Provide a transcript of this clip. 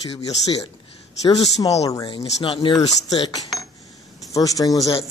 You'll see it. So here's a smaller ring. It's not near as thick. The first ring was that